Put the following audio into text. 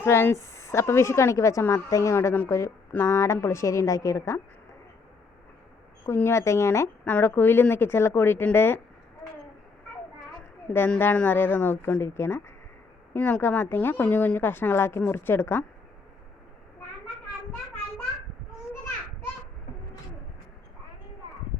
Friends, അപ്പോൾ വിഷുക്കണിക്ക് വെച്ച മത്തങ്ങ കൊണ്ട് നമുക്കൊരു നാടൻ പുളിശ്ശേരി ഉണ്ടാക്കിയെടുക്കാം. കുഞ്ഞു മത്തങ്ങയാണ്. നമ്മുടെ കുയിലിന്ന് കിച്ചണിൽ കൂടിയിട്ടുണ്ട്. ഇതെന്താണെന്ന് അറിയാതെ നോക്കിക്കൊണ്ടിരിക്കുകയാണ്. ഇനി നമുക്ക് ആ മത്തങ്ങ കുഞ്ഞു കുഞ്ഞു കഷ്ണങ്ങളാക്കി മുറിച്ചെടുക്കാം.